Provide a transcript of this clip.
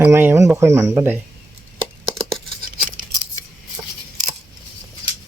ใหม่ๆ มันบ่ค่อยหมั่นปานใด